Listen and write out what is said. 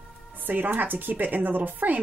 So you don't have to keep it in the little frame.